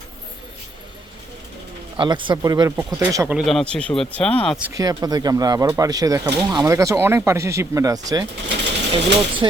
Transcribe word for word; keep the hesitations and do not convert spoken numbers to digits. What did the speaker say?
Al Aqsa পরিবারের পক্ষ থেকে সকলে জানাচ্ছি শুভেচ্ছা। আজকে আপনাদেরকে আমরা আবারও পাটিশাড়ি দেখাবো। আমাদের কাছে অনেক পাটিশাড়ি শিপমেন্ট আসছে। এগুলো হচ্ছে।